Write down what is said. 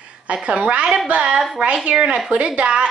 I come right above, right here, and I put a dot.